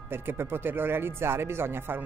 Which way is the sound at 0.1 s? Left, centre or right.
Right.